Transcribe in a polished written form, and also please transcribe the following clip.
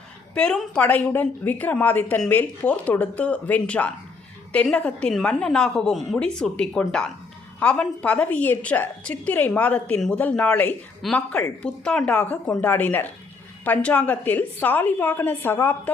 பெரும் படையுடன் விக்ரமாதித்தன் மேல் போர் தொடுத்து வென்றான். தென்னகத்தின் மன்னனாகவும் முடிசூட்டிக் கொண்டான். அவன் பதவியேற்ற சித்திரை மாதத்தின் முதல் நாளை மக்கள் புத்தாண்டாக கொண்டாடினர். பஞ்சாங்கத்தில் சாலிவாகன சகாப்த